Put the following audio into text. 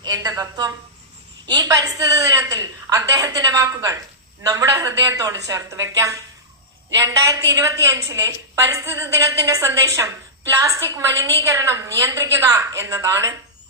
എന്റെ തത്വം. ഈ പരിസ്ഥിതി ദിനത്തിൽ അദ്ദേഹത്തിന്റെ വാക്കുകൾ നമ്മുടെ ഹൃദയത്തോട് ചേർത്ത് വെക്കാം. 2025-ലെ പരിസ്ഥിതി ദിനത്തിന്റെ സന്ദേശം പ്ലാസ്റ്റിക് മലിനീകരണം നിയന്ത്രിക്കുക എന്നതാണ്.